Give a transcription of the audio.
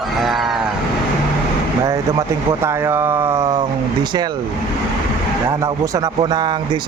Ayan. May dumating po tayong diesel. Ayan, naubusan na po ng diesel.